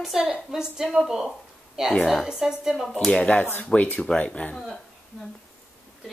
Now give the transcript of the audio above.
It said it was dimmable. Yeah, it says dimmable. Yeah, that's way too bright, man. Hold on. No.